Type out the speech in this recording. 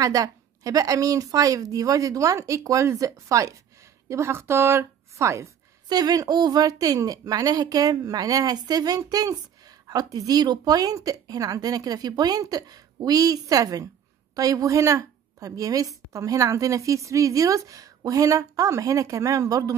ده هيبقى مين؟ 5 divided 1 equals 5، يبقى هختار 5. 7 over 10 معناها كام؟ معناها 7 tenths. حط 0 point، هنا عندنا كده في point و 7. طيب وهنا، طيب يا مس، طب هنا عندنا في 3 zeros، وهنا ما هنا كمان برضو.